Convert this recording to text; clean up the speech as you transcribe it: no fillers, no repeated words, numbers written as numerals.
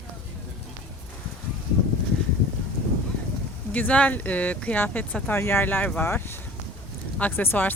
Güzel kıyafet satan yerler var. Aksesuar.